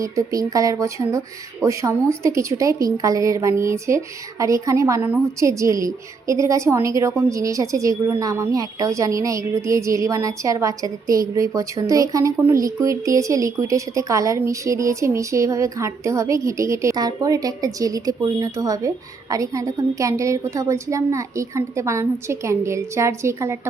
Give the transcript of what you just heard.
তো pink colour পছন্দ, ও সমস্ত কিছুটাই পিঙ্ক কালারের বানিয়েছে। আর এখানে বানানো হচ্ছে জেলি। এদের কাছে অনেক রকম জিনিস আছে যেগুলোর নাম আমি একটাও জানি না। এগুলো দিয়ে জেলি বানাচ্ছে, আর বাচ্চাদের তো এগুলোই পছন্দ। তো এখানে কোনো লিকুইড দিয়েছে, লিকুইডের সাথে কালার মিশিয়ে দিয়েছে, মিশিয়ে এইভাবে ঘাঁটতে হবে, ঘেঁটে ঘেঁটে তারপর এটা একটা জেলিতে পরিণত হবে। আর এখানে দেখো আমি ক্যান্ডেলের কথা বলছিলাম না, এইখানটাতে বানানো হচ্ছে ক্যান্ডেল। যার যে কালারটা।